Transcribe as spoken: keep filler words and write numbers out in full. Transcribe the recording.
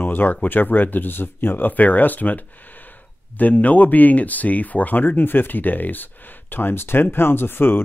Noah's Ark, which I've read that is a, you know, a fair estimate, then Noah being at sea for a hundred fifty days times ten pounds of food.